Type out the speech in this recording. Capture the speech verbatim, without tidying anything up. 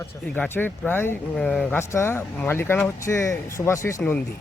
এই গাছে প্রায় আহ, গাছটা মালিকানা হচ্ছে শুভাশিস নন্দী।